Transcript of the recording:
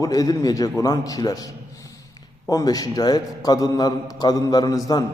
Edilmeyecek olan kişiler. 15. ayet kadınlarınızdan.